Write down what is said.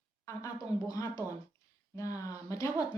ang atong buhaton nga madawat.